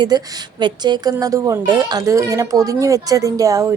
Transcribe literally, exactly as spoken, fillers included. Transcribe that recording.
ഇത് വെച്ചേക്കുന്നത് കൊണ്ട് അത് ഇങ്ങനെ പൊതിഞ്ഞ് വെച്ചതിന്റെ ആ ഒരു.